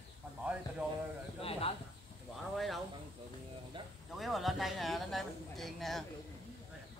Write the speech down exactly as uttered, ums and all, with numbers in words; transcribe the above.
Mình bỏ đi tao vô rồi. Bỏ đâu lấy đâu. Chủ yếu là lên đây nè, lên đây mình chuyền nè.